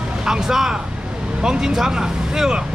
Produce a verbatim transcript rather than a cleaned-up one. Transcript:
红衫啊，黄金仓啊，对啊。